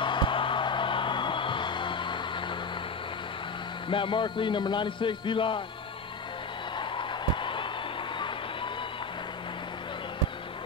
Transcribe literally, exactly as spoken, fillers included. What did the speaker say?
Matt Markley, number ninety-six, D-line.